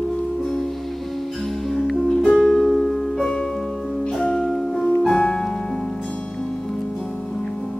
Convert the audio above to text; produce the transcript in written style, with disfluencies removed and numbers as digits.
(no speech)